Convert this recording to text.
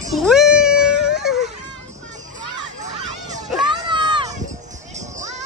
Wee!